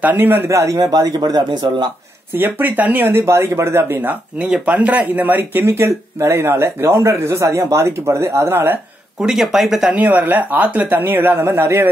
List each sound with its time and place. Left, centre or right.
0.0 s speech: right
0.5 s speech: right
2.3 s speech: right
9.2 s speech: centre
9.9 s speech: right